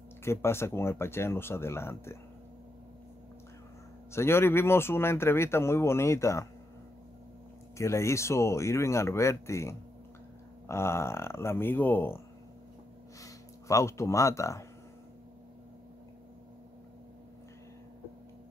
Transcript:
Qué pasa con el Pachá en los adelantes. Señores, vimos una entrevista muy bonita que le hizo Irving Alberti al amigo Fausto Mata.